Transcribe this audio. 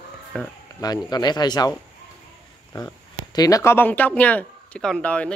Đó, là những con S26. Đó. Thì nó có bong chóc nha, chứ còn đòi nó.